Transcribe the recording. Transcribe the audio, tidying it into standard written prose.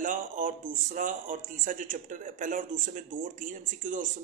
और दूसरा और तीसरा जो चैप्टर है, पहला और दूसरे में 2 और 3 MCQs और।